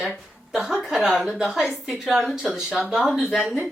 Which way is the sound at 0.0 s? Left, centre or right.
Centre.